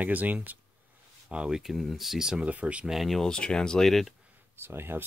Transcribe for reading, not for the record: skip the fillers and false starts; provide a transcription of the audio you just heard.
Magazines. We can see some of the first manuals translated. So I have